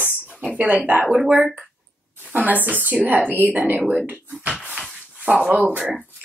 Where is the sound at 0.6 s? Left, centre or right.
Right.